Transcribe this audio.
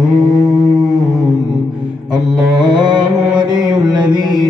الله ولي الذين.